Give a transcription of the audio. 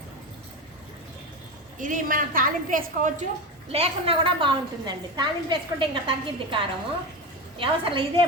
ఇది మనం తాలింపు వేసుకోవచ్చు, లేకున్నా కూడా బాగుంటుందండి. తాలింపు వేసుకుంటే ఇంకా తగ్గిద్ది కారము. అవసరం ఇదే.